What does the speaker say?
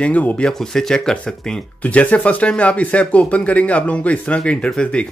जाएंगे, वो भी आप खुद से चेक कर सकते हैं। तो जैसे फर्स्ट टाइम में आप इस ऐप को ओपन करेंगे आप लोगों को इस तरह का इंटरफेस देखने